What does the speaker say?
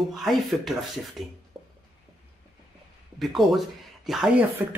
High factor of safety, because the higher factor